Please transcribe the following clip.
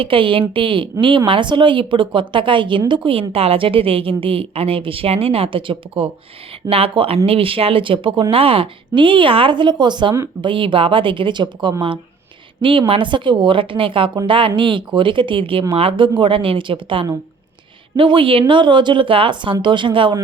ఇక ఏంటి, నీ మనసులో ఇప్పుడు కొత్తగా ఎందుకు ఇంత అలజడి రేగింది అనే విషయాన్ని నాతో చెప్పుకో. నాకు అన్ని విషయాలు చెప్పుకున్నా నీ ఆరదల కోసం ఈ బాబా దగ్గర చెప్పుకోమ్మా. నీ మనసుకి ఊరటనే కాకుండా నీ కోరిక తీర్గే మార్గం కూడా నేను చెబుతాను. నువ్వు ఎన్నో రోజులుగా సంతోషంగా